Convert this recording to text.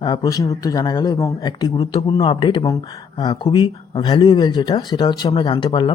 প্রশ্নের উত্তর জানা গেল এবং একটি গুরুত্বপূর্ণ আপডেট এবং খুবই ভ্যালুয়েবল যেটা, সেটা হচ্ছে আমরা জানতে পারলাম।